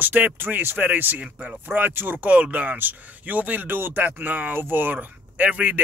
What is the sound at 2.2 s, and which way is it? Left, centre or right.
Speech, right.